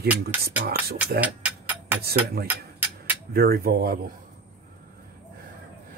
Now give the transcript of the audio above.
Getting good sparks off that. That's certainly very viable.